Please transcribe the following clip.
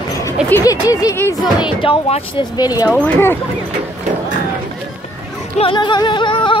If you get dizzy easily, don't watch this video. No, no, no, no, no.